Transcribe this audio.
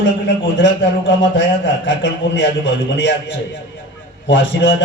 લગ્ન ગોધરા તાલુકામાં થયા હતા, કાકણપુરની આજુબાજુ, મને યાદ છે. હું આશીર્વાદ.